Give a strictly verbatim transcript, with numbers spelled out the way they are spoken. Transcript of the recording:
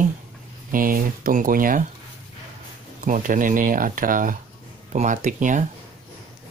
Ini tungkunya. Kemudian ini ada pematiknya.